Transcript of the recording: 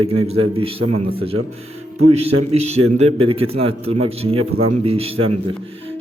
Yine güzel bir işlem anlatacağım. Bu işlem iş yerinde bereketini arttırmak için yapılan bir işlemdir.